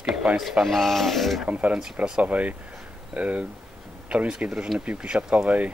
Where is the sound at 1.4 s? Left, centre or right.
Right.